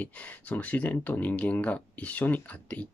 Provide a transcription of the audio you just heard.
その自然と人間が一緒にあっていっ